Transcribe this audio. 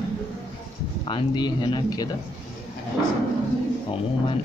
عندي هنا كده عموما.